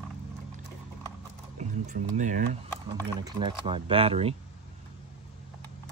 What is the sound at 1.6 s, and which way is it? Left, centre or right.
Speech, right.